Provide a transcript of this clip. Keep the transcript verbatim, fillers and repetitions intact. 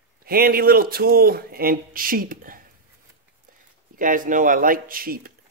Handy little tool and cheap. You guys know I like cheap.